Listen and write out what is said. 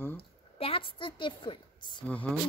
That's the difference.